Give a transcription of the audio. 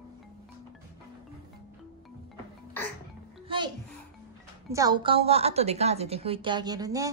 はい。じゃあお顔は後でガーゼで拭いてあげるね。